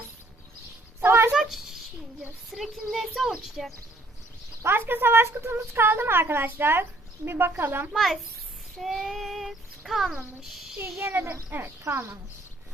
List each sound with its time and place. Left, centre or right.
1.0 s a sound: right
1.4 s a sound: centre
2.5 s child singing: centre
4.6 s a woman's voice: right
7.9 s child singing: centre
10.8 s a woman's voice: right